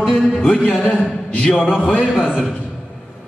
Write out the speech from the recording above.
Wê geleh jiyana xwe yê vezir kir.